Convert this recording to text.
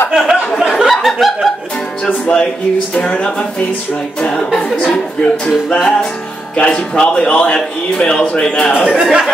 Just like you staring at my face right now. Too good to last. Guys, you probably all have emails right now.